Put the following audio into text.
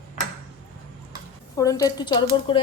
ফোড়নটা একটু চড়বড় করে।